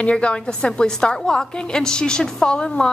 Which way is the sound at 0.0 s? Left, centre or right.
Centre.